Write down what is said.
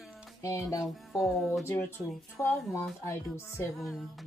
And for 0 to 12 months, I do 7.